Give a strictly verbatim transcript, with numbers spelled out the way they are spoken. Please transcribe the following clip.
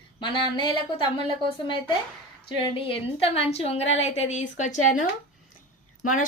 మన అన్నయ్యలకు తమ్ముళ్ళ కోసం అయితే చూడండి ఎంత మంచి ఉంగరాలు అయితే తీసుకొచ్చాను. మన.